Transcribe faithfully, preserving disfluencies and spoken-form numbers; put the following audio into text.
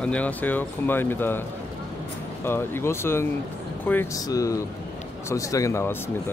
안녕하세요, 콤마입니다. 어, 이곳은 코엑스 전시장에 나왔습니다.